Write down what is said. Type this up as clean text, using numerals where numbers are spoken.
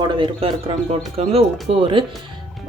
போட விருப்பம் இருக்கிறவங்க போட்டுக்கோங்க. உப்பு ஒரு